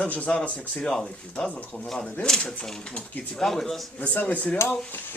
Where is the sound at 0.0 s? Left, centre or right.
Left.